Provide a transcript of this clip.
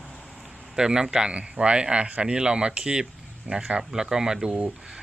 เติมน้ำกลั่นไว้อ่ะคราวนี้เรามาคีบนะครับ แล้วก็มาดู